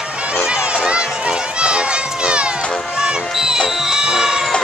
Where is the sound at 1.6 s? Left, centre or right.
Right.